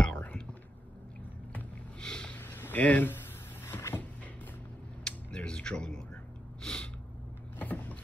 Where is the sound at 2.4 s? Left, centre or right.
Left.